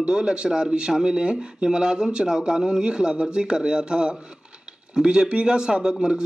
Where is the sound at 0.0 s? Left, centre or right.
Right.